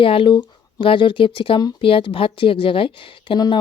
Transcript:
আলু, গাজর, ক্যাপসিকাম, পেঁয়াজ ভাজছি এক জায়গায়, কেননা।